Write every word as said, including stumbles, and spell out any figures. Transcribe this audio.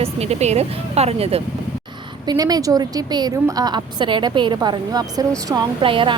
ജസ്മിന്റെ പേര് പറഞ്ഞത്. പിന്നെ മെജോറിറ്റി പേരും അപ്സരയുടെ പേര് പറഞ്ഞു. അപ്സര ഒരു സ്ട്രോങ് പ്ലെയർ.